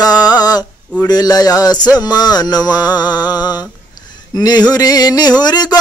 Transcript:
उड़ेला आसमानवा। निहुरी निहुरी।